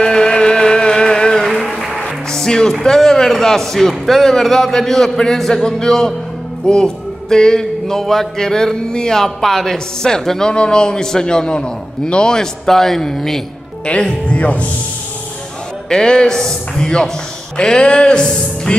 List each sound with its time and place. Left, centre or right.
0.0 s music: centre
2.0 s speech: centre
13.8 s speech: left
15.9 s speech: centre